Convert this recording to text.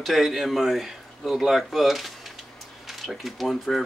Notate in my little black book, so I keep one for